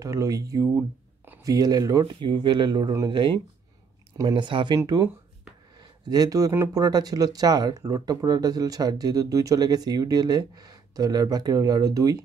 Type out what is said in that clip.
এটা হলো UVL এর লোড, UVL এর লোড অনুযায়ী minus half into, যেহেতু এখানে পুরোটা ছিল 4, লোডটা পুরোটা ছিল 4, যেহেতু 2 চলে গেছে UDL এ, তাহলে আর বাকি হলো আরও 2।